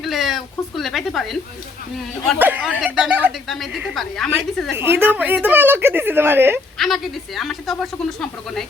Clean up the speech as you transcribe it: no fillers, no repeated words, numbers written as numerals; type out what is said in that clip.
গেলে খোঁজ করলে পাইতে পারেন। অর্ধেক দামে দিতে পারে। আমার দিছে যখন। ঈদ ভালোকে দিছি তোমারে। আমাকে দিছে, আমার সাথে অবশ্য কোনো সম্পর্ক নাই।